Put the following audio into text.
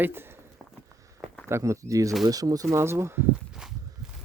Так ми тоді і залишимо цю назву.